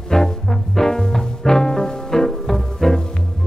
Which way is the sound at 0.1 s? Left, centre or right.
Left.